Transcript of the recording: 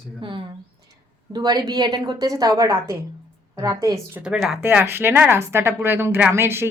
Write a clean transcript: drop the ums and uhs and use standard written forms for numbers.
দুবারই বিয়ে অ্যাটেন্ড করতে এসে, তাও আবার রাতে রাতে এসছো। তবে রাতে আসলে না রাস্তাটা পুরো একদম গ্রামের সেই।